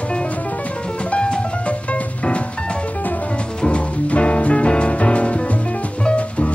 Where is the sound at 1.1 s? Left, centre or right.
Left.